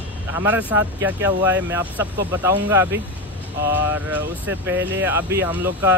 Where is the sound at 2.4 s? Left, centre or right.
Centre.